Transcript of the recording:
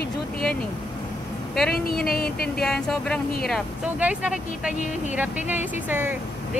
Duty yan eh. Pero hindi niyo naiintindihan, sobrang hirap. So guys, nakikita niyo yung hirap. Tingnan niyo si Sir.